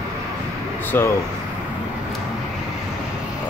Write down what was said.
So,